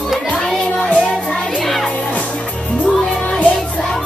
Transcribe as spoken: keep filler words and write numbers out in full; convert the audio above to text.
Nodding our heads like yeah, moving our hips like.